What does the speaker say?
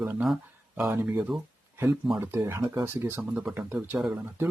ನಿಮಗೆ ಅದು ಹೆಲ್ಪ್ ಮಾಡುತ್ತೆ. ಹಣಕಾಸಿಗೆ ಸಂಬಂಧಪಟ್ಟಂಥ ವಿಚಾರಗಳನ್ನು.